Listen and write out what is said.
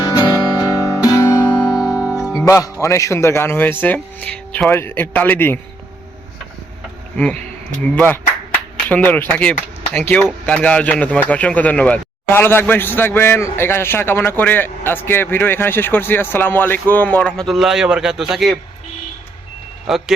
বাহ, অনেক সুন্দর গান হয়েছে, সবাই তালি দিই। বাহ, সুন্দর। সাকিব, thank you গান গাওয়ার জন্য, তোমাকে অসংখ্য ধন্যবাদ। ভালো থাকবেন, সুস্থ থাকবেন, এই আশা কামনা করে আজকে ভিডিও এখানে শেষ করছি। আসসালামু আলাইকুম ওয়া রাহমাতুল্লাহি ওয়া বারাকাতুহু। সাকিব, ওকে।